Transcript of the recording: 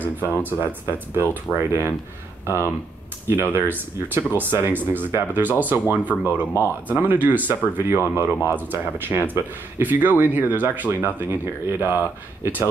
Phone, so that's built right in. You know, there's your typical settings and things like that, but there's also one for MotoMods. And I'm gonna do a separate video on MotoMods once I have a chance, but if you go in here, there's actually nothing in here. It tells